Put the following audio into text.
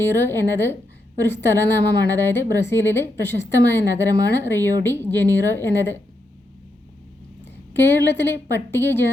എന്നത് ഒരു സ്ഥലനാമമാണ്. അതായത് ബ്രസീലിലെ പ്രശസ്തമായ നഗരമാണ് റിയോ ഡി ജനീറോ എന്നത്. കേരളത്തിലെ പട്ടികജാതി.